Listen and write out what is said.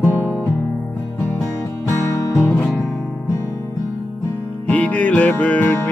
He delivered